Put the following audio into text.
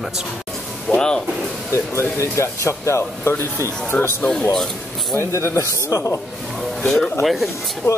Wow. It got chucked out 30 feet through a snowblower. Landed in the snow. There it went. Well,